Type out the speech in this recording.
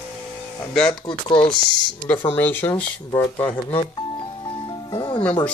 And that could cause deformations, but I don't remember